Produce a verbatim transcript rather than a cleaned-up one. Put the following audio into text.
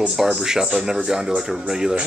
Barbershop. I've never gone to like a regular.